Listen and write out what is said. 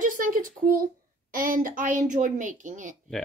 I just think it's cool, and I enjoyed making it.